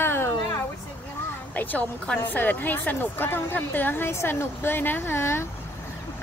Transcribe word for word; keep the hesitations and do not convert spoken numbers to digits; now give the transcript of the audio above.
ไปชมคอนเสิร์ตให้สนุกก็ต้องทำตัวให้สนุกด้วยนะคะ